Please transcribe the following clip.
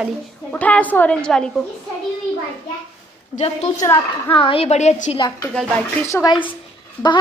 उठाया इस ऑरेंज वाली को। सड़ी हुई बाइक है। जब तू चला, हाँ ये बड़ी अच्छी इलेक्ट्रिकल बाइक थी। सो गाइस बाहर।